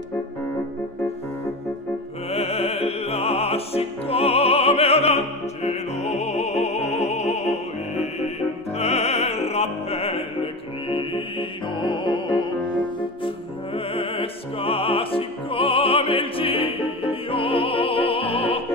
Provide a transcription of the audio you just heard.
Bella siccome un angelo in terra pellegrino, fresca siccome il giglio.